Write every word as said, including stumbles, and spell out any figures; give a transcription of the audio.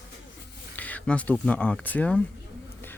Наступна акція.